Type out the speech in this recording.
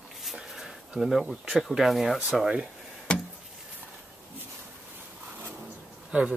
And the milk would trickle down the outside over.